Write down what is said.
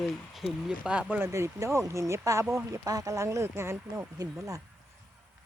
เห็นยายปาบ่ล่ะเด้อพี่น้อง เห็นยายปาบ่ ยายปากำลังเลิกงานพี่น้อง เห็นบ่ล่ะ